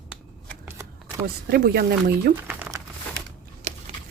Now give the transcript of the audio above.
Ось, рибу я не мию.